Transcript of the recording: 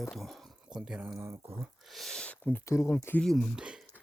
또 컨테이너 하나 놓고. 근데 들어갈 길이 없는데.